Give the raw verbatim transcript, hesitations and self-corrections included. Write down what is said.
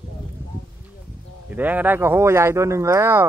สีแดงก็ได้กระโหใหญ่ตัวหนึ่งแล้ว